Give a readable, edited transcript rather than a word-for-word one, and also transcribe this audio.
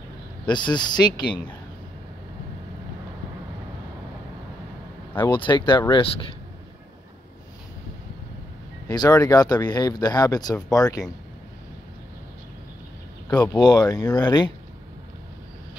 This is seeking. I will take that risk. He's already got the habits of barking. Good boy. You ready?